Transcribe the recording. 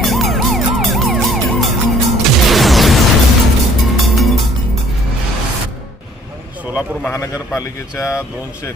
सोलापूर महानगरपालिकेच्या 200.